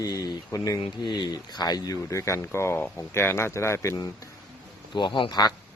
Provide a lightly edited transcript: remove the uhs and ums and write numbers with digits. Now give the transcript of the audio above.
คนหนึ่งที่ขายอยู่ด้วยกันก็ของแกน่าจะได้เป็น ตัวห้องพัก